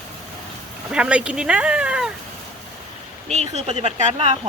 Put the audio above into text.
เอาไปทำอะไรกินดีนะ นี่คือปฏิบัติการล่าหอย